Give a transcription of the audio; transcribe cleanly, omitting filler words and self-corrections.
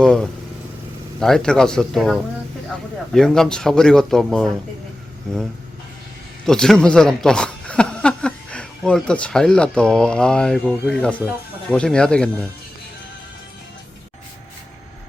나이트 가서 또 영감 차버리고 또 뭐, 어? 또 젊은 사람 또 오늘 또 차일라 또 아이고 거기 가서 조심해야 되겠네.